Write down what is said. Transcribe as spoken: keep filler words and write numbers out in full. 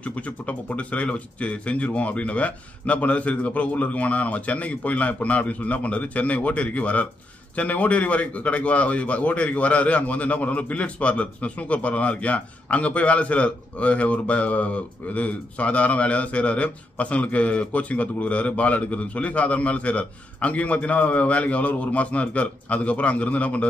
புடிச்சு புட்டப்ப போட்டு சிறையில் வச்சு செஞ்சிருவோம் அப்படின்னு என்ன பண்ணாரு, சரி இதுக்கப்புறம் ஊர்ல இருக்க வேணாம், நம்ம சென்னைக்கு போயிடலாம் எப்படின்னா அப்படின்னு சொல்லி என்ன பண்றாரு, சென்னை ஓட்டேரிக்கு வராரு. சென்னை ஓட்டேரி வரை கடைக்கு ஓட்டேரிக்கு வராரு. அங்கே வந்து என்ன பண்றாரு, billiards parlour, snooker பார்லர்லாம் இருக்கியா, அங்கே போய் வேலை செய்யறாரு. ஒரு இது சாதாரண வேலையாக தான் செய்யறாரு. பசங்களுக்கு கோச்சிங் கற்றுக் கொடுக்குறாரு, பால் எடுக்கிறதுன்னு சொல்லி சாதாரண வேலை செய்யறாரு. அங்கேயும் பார்த்தீங்கன்னா வேலைக்கு அவ்வளோ ஒரு மாசம் தான் இருக்காரு. அதுக்கப்புறம் அங்கிருந்து என்ன பண்றாரு,